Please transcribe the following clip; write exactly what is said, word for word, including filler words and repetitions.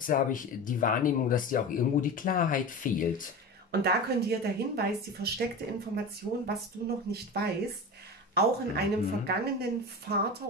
Habe ich die Wahrnehmung, dass dir auch irgendwo die Klarheit fehlt. Und da könnte dir der Hinweis, die versteckte Information, was du noch nicht weißt, auch in einem Mhm. vergangenen Vater-